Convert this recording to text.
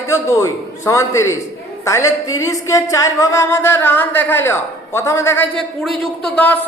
2 সমান 30। তাহলে 30কে 4 ভাবে আমাদের রাহান দেখাইল। প্রথমে দেখাইছে 20 যুক্ত 10।